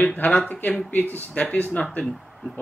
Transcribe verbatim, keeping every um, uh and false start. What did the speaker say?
ধারা থেকে আমি পেয়েছি, that is not the.